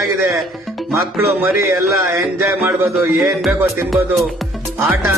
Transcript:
ಮಕ್ಕಳು ಮರಿ ಎಲ್ಲ ಎಂಜಾಯ್ ಮಾಡ್ಬೋದು, ಏನ್ ಬೇಕೋ ತಿನ್ಬೋದು. ಆಟ.